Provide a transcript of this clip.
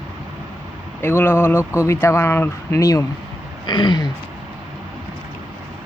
এগুলো হলো কবিতা বানানোর নিয়ম।